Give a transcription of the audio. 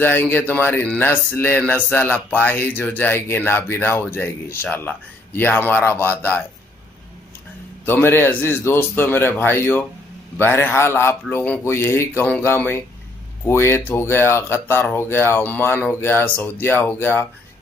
जाएंगे, तुम्हारी नस्ल नस्ल अपाहिज हो जाएगी, नाबीना हो जाएगी इंशाअल्लाह। यह हमारा वादा है। तो मेरे अजीज़ दोस्तों, मेरे भाइयों, बहरहाल आप लोगों को यही कहूँगा मैं, कुवैत हो गया, कतर हो गया, ओमान हो गया, सऊदीया हो गया।